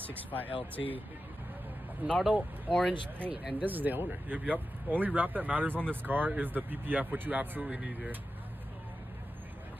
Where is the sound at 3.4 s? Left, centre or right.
Centre.